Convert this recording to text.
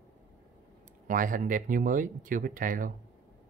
Ngoại hình đẹp như mới, chưa biết trầy luôn.